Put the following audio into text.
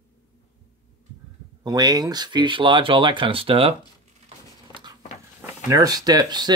The wings, fuselage, all that kind of stuff. And there's step 6.